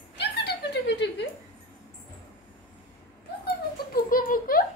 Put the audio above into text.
টুকু টুকু টুকু টুকু। পুকু পুকু পুকু পুকু।